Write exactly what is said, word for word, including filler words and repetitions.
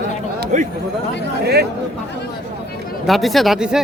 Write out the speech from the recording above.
দাঁতিছে দাঁতিছে।